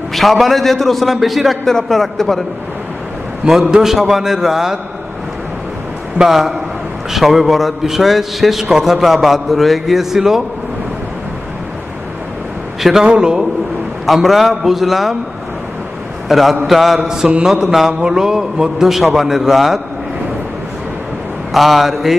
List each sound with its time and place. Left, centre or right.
0.1 s a man's voice: centre
3.4 s a man's voice: centre
6.2 s a man's voice: centre
13.0 s a man's voice: centre
14.0 s a man's voice: centre
16.3 s a man's voice: centre
21.5 s a man's voice: centre